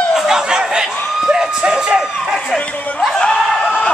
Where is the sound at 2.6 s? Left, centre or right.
Left.